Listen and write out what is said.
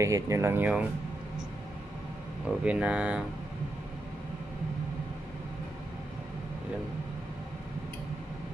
Hit nyo lang yung open na. Ilan?